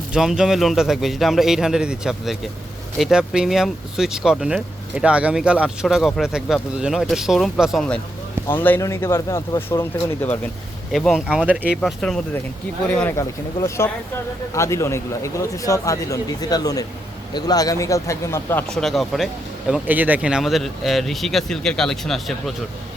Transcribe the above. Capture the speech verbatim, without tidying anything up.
জমজমের লোনটা থাকবে, যেটা আমরা এইট হান্ড্রেডে দিচ্ছি আপনাদেরকে। এটা প্রিমিয়াম সুইচ কটনের, এটা আগামীকাল আটশো টাকা অফারে থাকবে আপনাদের জন্য। এটা showroom plus online, অনলাইনেও নিতে পারবেন অথবা শোরুম থেকেও নিতে পারবেন। এবং আমাদের এই পাঁচটার মধ্যে দেখেন কী পরিমাণে কালেকশন, এগুলো সব আদি লোন, এগুলো এগুলো হচ্ছে সব আদি লোন, ডিজিটাল লোনের। এগুলো আগামীকাল থাকবে মাত্র আটশো টাকা অফারে। এবং এই যে দেখেন আমাদের ঋষিকা সিল্কের কালেকশন আসছে প্রচুর।